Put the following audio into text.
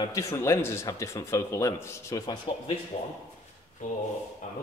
Different lenses have different focal lengths, so if I swap this one for another